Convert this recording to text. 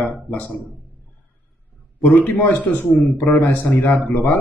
La salud. Por último, esto es un problema de sanidad global.